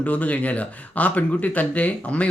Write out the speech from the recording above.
കൊണ്ടുവന്നു കഴിഞ്ഞാൽ ആ പെൺകുട്ടി തന്റെ അമ്മ.